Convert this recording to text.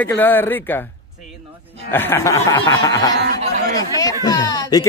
Que le da de rica. Sí, no, sí. ¿Y qué?